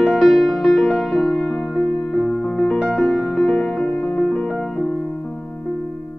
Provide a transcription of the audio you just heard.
(no speech)